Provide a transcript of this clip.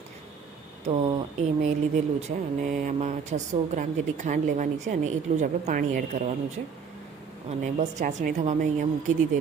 તો એ મેં લીધેલું છે અને આમાં 600 ગ્રામ જેટલી ખાંડ લેવાની છે અને એટલું જ આપણે પાણી એડ કરવાનું છે. અને બસ ચાસણી થવા મેં અહીંયા મૂકી દીધેલી.